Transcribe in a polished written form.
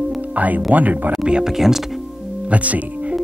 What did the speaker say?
I wondered what I'd be up against. Let's see.